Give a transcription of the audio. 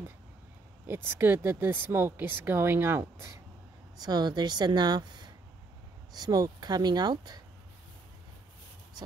It's good that the smoke is going out. So there's enough smoke coming out. So